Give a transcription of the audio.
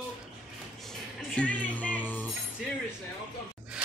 Seriously, I'm.